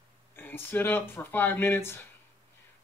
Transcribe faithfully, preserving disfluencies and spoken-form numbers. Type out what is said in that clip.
And sit up for five minutes.